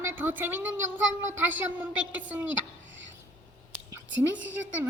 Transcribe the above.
더 재밌는 영상으로 다시 한번 뵙겠습니다. 재밌으셨다면.